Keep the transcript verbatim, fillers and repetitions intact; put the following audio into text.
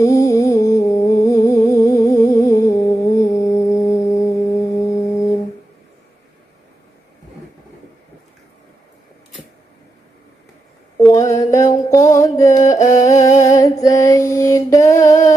ولقد آتينا.